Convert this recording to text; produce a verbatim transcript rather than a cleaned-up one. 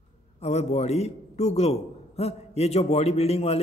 Our body to grow. हाँ, ये जो बॉडी बिल्डिंग वाले।